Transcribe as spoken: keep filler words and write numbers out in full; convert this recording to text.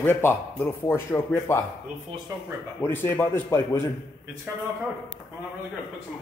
Ripper, little four-stroke Ripper. Little four-stroke Ripper. What do you say about this bike, Wizard? It's coming out good. Coming out really good. Put some